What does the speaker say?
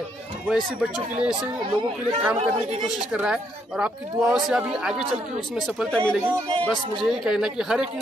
वो ऐसे बच्चों के लिए, ऐसे लोगों के लिए काम करने की कोशिश कर रहा है और आपकी दुआओं से अभी आगे चल के उसमें सफलता मिलेगी। बस मुझे यही कहना है कि हर एक।